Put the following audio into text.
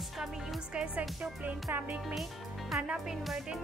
इसका भी यूज़ कर सकते हो प्लेन फैब्रिक में। एंड आप इन्वर्टेड।